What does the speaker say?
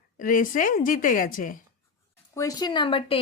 রেসে জিতে গেছে। Question number 10.